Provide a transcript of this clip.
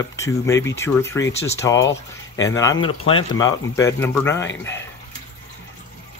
Up to maybe 2 or 3 inches tall, and then I'm going to plant them out in bed number 9.